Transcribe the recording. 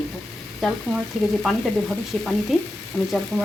চাল কুমড়ার থেকে যে পানিটা বের হবে সেই পানিতে আমি চাল কুমড়া।